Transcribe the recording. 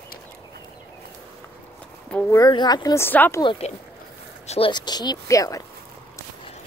But we're not going to stop looking. So let's keep going.